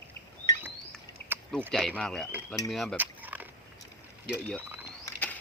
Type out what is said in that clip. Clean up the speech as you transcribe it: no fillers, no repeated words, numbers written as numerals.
ลูกใหญ่มากเลยอะแล้วเนื้อแบบ เยอะๆ